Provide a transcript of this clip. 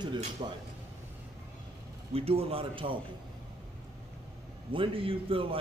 To this fight, we do a lot of talking. When do you feel like